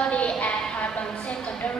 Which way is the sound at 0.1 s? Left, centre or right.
Left.